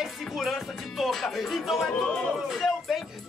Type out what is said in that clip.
Segurança de touca. Então é tudo pro seu bem.